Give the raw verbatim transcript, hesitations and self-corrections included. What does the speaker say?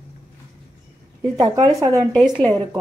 இது தக்காளி சாதம் டேஸ்ட்டில் இருக்கும்.